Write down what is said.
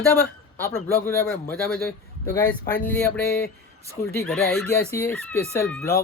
મજામાં? આપણે બ્લોગ આપણે મજામાં જોઈએ. તો ગાઈસ, ફાઇનલી આપણે સ્કૂલથી ઘરે આવી ગયા છીએ. Special blog.